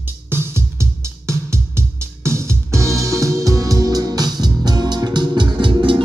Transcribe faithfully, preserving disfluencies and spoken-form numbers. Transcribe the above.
(no speech)